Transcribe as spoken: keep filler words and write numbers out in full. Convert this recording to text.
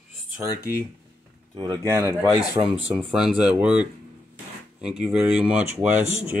It's turkey. Dude, again, advice from some friends at work. Thank you very much, Wes,